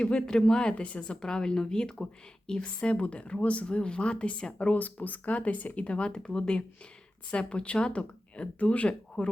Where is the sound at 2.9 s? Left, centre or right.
Left.